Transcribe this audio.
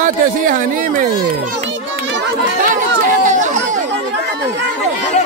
Sí, anime.